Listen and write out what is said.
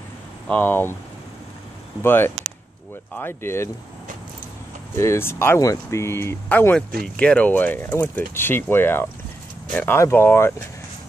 But what I did is I went the ghetto way. I went the cheap way out, and I bought.